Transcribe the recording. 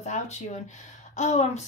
Without you, and oh, I'm